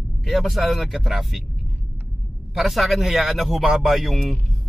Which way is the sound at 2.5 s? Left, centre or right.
Centre.